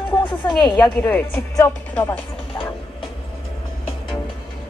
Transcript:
성공 스승의 이야기를 직접 들어봤습니다.